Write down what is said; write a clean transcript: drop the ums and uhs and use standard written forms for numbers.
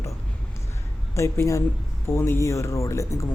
കേട്ടോ. ഇപ്പം ഞാൻ പോകുന്ന ഈ ഒരു റോഡിൽ നിങ്ങൾക്ക്.